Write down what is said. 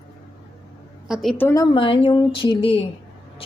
At ito naman yung chili.